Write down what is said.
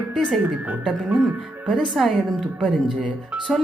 பெட்டி செய்தி போட்ட பின்னும் பெருசாயதும் துப்பறிஞ்சு.